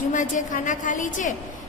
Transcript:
બાજુમાં જે ખાના ખાલી છે.